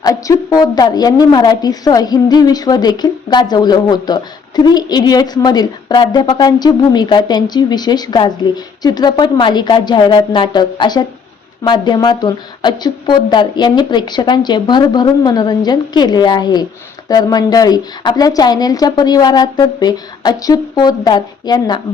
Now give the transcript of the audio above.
अच्युत पोतदार यांनी मराठीसह हिंदी विश्व देखील गाजवलं होतं. थ्री इडियट्समधील प्राध्यापकांची भूमिका त्यांची विशेष गाजली. चित्रपट, मालिका, जाहिरात, नाटक अशा माध्यमातून अच्युत पोतदार यांनी प्रेक्षकांचे भरभरून मनोरंजन केले आहे. तर मंडळी, आपल्या चॅनेलच्या परिवारातर्फे अच्युत पोतदार यांना.